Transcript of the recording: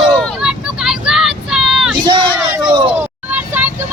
निवडणूक आयोगाचा. पवार साहेब.